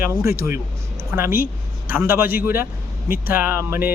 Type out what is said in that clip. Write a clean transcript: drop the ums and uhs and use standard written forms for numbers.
আমার উঠাইতে হইব। তখন আমি ধান্দাবাজি কইরা মিথ্যা মানে।